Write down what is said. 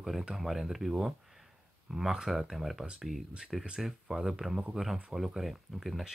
करें तो हमारे अंदर भी वो मार्क्स आ जाते हैं हमारे पास भी। उसी तरीके से फादर ब्रह्मा को अगर हम फॉलो करें, उनके नक्शे।